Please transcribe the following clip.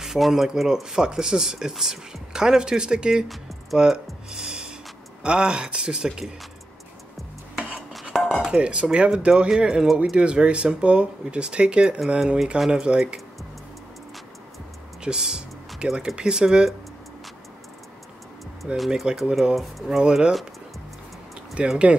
Form like little, fuck, it's kind of too sticky, but it's too sticky. Okay, so we have a dough here, and what we do is very simple. We just take it and then we kind of like just get like a piece of it and then make like a little, roll it up. Damn, I'm getting